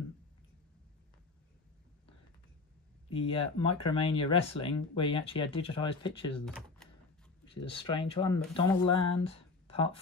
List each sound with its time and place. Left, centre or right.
3.1 s speech: centre
6.4 s speech: centre
7.6 s speech: centre